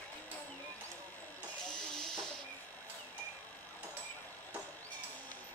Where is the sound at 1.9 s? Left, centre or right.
Centre.